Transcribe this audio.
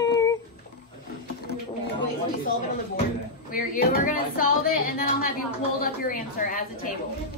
Wait, so we solve it on the board? You are going to solve it, and then I'll have you hold up your answer as a table.